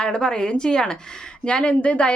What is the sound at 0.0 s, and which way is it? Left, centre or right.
Speech, left.